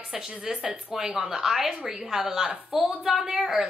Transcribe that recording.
Such as this, that it's going on the eyes where you have a lot of folds on there or a